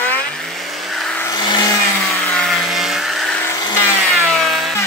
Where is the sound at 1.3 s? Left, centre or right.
Left.